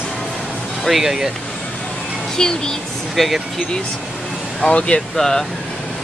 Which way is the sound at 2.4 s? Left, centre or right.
Centre.